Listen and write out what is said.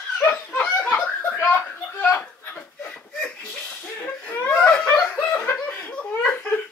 God, no.